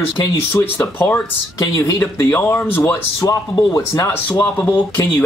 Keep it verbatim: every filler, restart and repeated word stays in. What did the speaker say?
Can you switch the parts? Can you heat up the arms? What's swappable? What's not swappable? Can you